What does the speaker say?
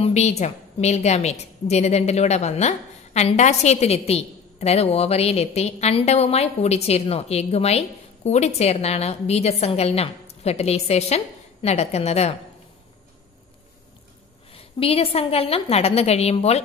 ബീജം mail gamete ജനിതണ്ടിലൂടെ വന്ന് അണ്ഡാശയത്തിലെത്തി, അതായത് ഓവറിയിലെത്തി അണ്ഡവുമായി കൂടിച്ചേരുന്നു. എഗ്ഗുമായി കൂടിച്ചേർന്നാണ് ബീജസങ്കലനം, ഫെർട്ടിലൈസേഷൻ നടക്കുന്നത്. ബീജസങ്കലനം നടന്നു കഴിയുമ്പോൾ